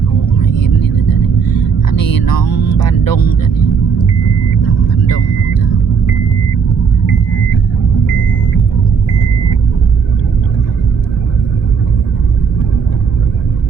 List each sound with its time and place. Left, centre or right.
1.4 s music: left